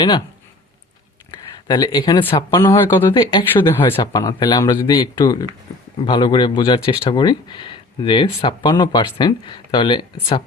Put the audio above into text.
না? তাহলে এখানে 56 হয় কততে? 100-তে হয় 56। তাহলে আমরা যদি একটু ভালো করে বোঝার চেষ্টা করি যে 56%, তাহলে।